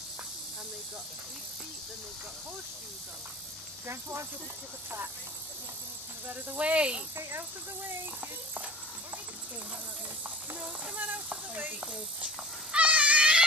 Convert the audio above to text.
And they've got big feet and they've got horseshoes on. Grandpa wants a picture of the plaque. Move out of the way. Okay, out of the way, kids. No, come on out of the way.